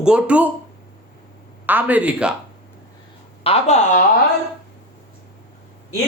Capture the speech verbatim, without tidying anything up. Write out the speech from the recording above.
Go to America. আবার।